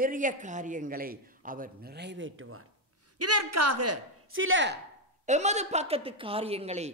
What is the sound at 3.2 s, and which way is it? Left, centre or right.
Speech, right.